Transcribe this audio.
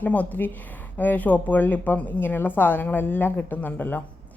ഒത്തിരി ഷോപ്പുകളിൽ ഇപ്പം ഇങ്ങനെയുള്ള സാധനങ്ങളെല്ലാം കിട്ടുന്നുണ്ടല്ലോ.